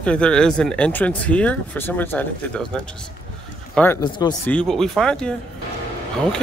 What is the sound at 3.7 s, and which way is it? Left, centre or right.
Speech, centre.